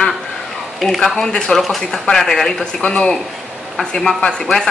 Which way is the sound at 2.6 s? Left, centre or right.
Left.